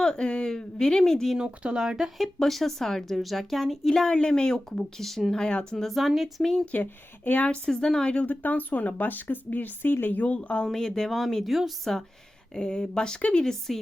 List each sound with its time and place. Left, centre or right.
0.0 s speech: centre
1.5 s speech: right
1.8 s speech: centre
2.1 s a woman's voice: centre
5.4 s speech: centre
5.7 s a woman's voice: centre
6.7 s speech: left
7.7 s speech: centre
8.0 s speech: left
8.3 s speech: left
10.7 s speech: centre